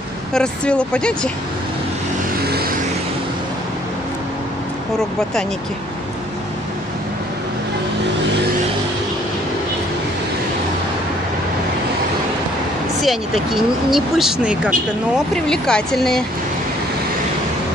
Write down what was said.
Расцвело. Пойдемте. Урок ботаники. Все они такие не пышные как-то, но привлекательные.